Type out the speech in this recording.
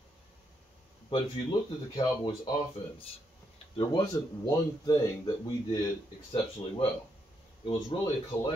But if you looked at the Cowboys' offense, there wasn't one thing that we did exceptionally well. It was really a collection.